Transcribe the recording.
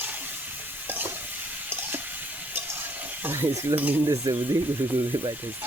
স্কুলে নিন্দেছে বুঝি ঘুরে ঘুরে বাইতেছে।